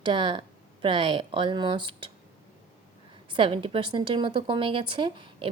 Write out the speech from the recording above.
প্রায় অলমোস্ট 70%-এর মতো কমে গেছে।